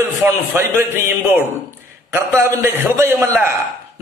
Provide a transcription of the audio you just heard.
Phone vibrate ചെയ്യുമ്പോൾ കർത്താവിന്റെ ഹൃദയമല്ല.